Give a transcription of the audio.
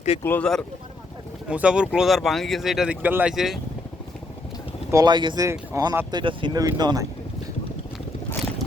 Closure Musapur closure ভাঙি গেছে, এটা দেখবার লাইছে, তলায় গেছে, অন আর তো এটা ছিন্ন ভিন্ন নাই।